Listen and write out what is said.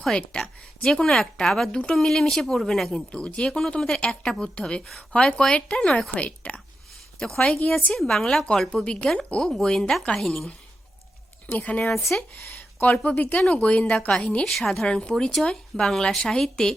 খয়েরটা, যে কোনো একটা, আবার দুটো মিলেমিশে পড়বে না কিন্তু, যে কোনো তোমাদের একটা পড়তে হবে, হয় কয়েরটা নয় খয়েরটা। তো ক্ষয়ে কি আছে? বাংলা কল্পবিজ্ঞান ও গোয়েন্দা কাহিনী। এখানে আছে কল্পবিজ্ঞান ও গোয়েন্দা কাহিনীর সাধারণ পরিচয়, বাংলা সাহিত্যে।